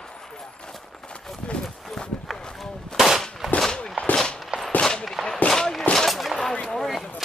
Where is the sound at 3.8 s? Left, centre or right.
Left.